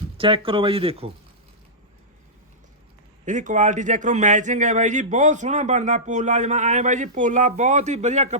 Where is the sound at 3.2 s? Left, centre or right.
Right.